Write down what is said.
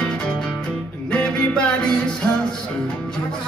And everybody's hustling just.